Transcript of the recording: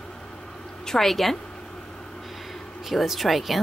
Try again. Okay, let's try again.